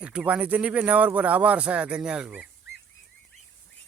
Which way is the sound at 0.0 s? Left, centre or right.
Right.